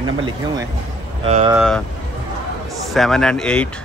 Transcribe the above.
Number लिखे हुए हैं 7 and 8।